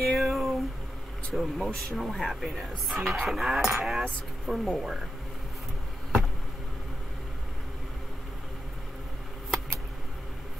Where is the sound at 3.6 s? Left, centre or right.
Centre.